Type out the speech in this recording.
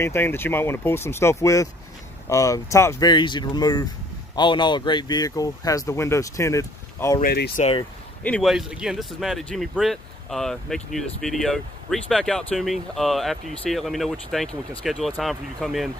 Anything that you might want to pull some stuff with. The top's very easy to remove. All in all, a great vehicle. Has the windows tinted already. So anyways, again, this is Matt at Jimmy Britt, making you this video. Reach back out to me after you see it. Let me know what you think, and we can schedule a time for you to come in.